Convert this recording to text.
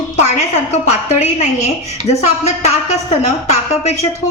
पाण्यासारखं पातळही नाहीये, जसं आपलं ताक असतं ना, ताकापेक्षा.